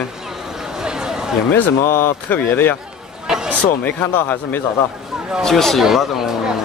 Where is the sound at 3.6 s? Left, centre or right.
Left.